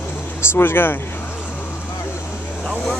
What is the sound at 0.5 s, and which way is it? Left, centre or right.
Speech, left.